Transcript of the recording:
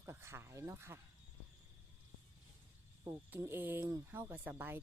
ก็ขายเนาะค่ะ ปลูกกินเองเฮาก็สบาย